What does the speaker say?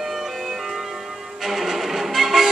(no speech)